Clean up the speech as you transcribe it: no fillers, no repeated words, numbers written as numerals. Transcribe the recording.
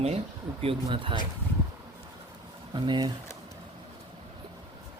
ઉપયોગમાં થાય. અને.